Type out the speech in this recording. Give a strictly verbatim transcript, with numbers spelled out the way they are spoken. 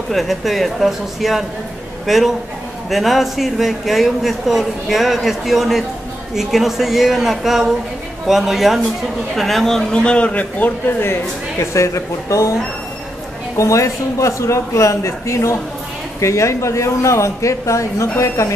Presente Bienestar Social, pero de nada sirve que haya un gestor que haga gestiones y que no se lleven a cabo cuando ya nosotros tenemos número de reporte de que se reportó. Como es un basural clandestino que ya invadieron una banqueta y no puede caminar.